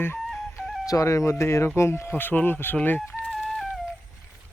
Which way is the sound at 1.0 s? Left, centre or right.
Left.